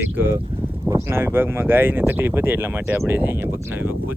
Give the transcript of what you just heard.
એક બકના વિભાગમાં ગાયને તકલીફ હતી એટલા માટે આપણે અહીંયા બકના વિભાગ.